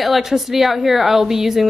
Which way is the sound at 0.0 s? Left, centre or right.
Centre.